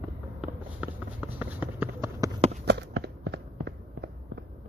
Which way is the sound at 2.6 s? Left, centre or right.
Right.